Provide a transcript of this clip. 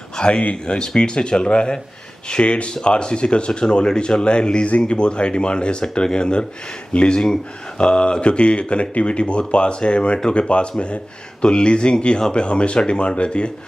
High speed से चल रहा है। Shades RCC construction already चल रहा है। लीजिंग की बहुत हाई डिमांड है सेक्टर के अंदर। लीजिंग क्योंकि कनेक्टिविटी बहुत पास है, मेट्रो के पास में है, तो लीजिंग की यहाँ पे हमेशा डिमांड रहती है।